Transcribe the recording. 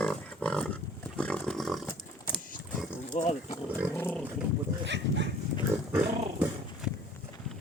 Волик.